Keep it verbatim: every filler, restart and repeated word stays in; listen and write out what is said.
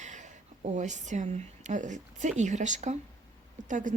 Ось, це іграшка. Так.